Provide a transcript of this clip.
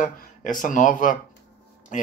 essa nova